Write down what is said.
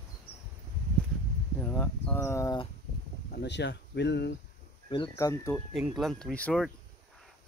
Yeah, ano siya? Welcome to England Resort.